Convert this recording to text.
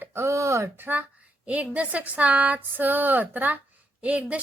18, 1 दशक 7 17, 1.